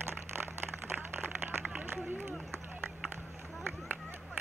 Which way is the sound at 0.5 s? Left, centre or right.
Right.